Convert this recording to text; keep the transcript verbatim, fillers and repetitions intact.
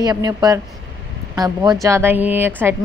अपने ऊपर बहुत ज़्यादा ही एक्साइटमेंट।